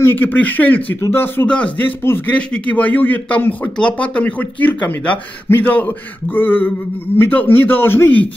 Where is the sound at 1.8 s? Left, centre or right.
Left.